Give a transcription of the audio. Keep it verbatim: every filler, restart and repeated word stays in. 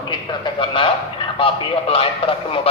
किस तरह से करना है। आप ये अप्लायंस पर आपके मोबाइल।